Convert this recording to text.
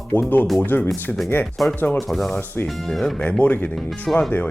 온도, 노즐 위치 등의 설정을 저장할 수 있는 메모리 기능이 추가되어